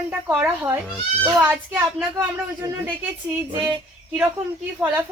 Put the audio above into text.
করা হয়। তো আজকে আপনাকেও আমরা ওই জন্য ডেকেছি যে কিরকম কি ফলাফল।